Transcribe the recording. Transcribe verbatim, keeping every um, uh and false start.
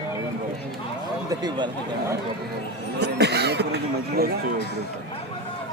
మంచిదేగా.